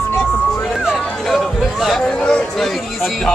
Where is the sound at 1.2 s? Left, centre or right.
Centre.